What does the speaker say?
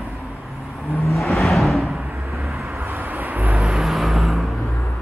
(no speech)